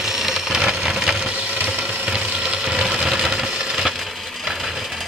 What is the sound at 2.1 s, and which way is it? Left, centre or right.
Ratchet, right.